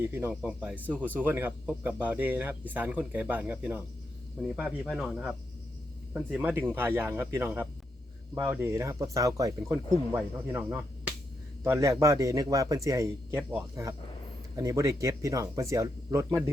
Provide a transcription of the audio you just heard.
พี่น้องปองไปสู้ขู่สู้คนครับพบกับบ่าวเดย์นะครับอีสานคนไกลบ้านครับพี่น้องวันนี้ป้าพี่ป้าน้องนะครับ เพิ่นสีมาดึงพายางครับพี่น้องครับ บ่าวเดย์นะครับกับสาวก้อยเป็นคนคุ้มไว้เนาะพี่น้องเนาะ ตอนแรกบ่าวเดย์นึกว่าเพิ่นสิให้เก็บออกนะครับ อันนี้บ่ได้เก็บพี่น้องเพิ่นสิเอารถมาดึง